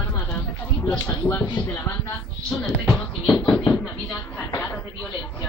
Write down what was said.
Armada. Los tatuajes de la banda son el reconocimiento de una vida cargada de violencia.